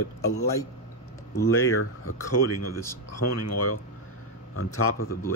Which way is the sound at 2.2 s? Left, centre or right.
Left.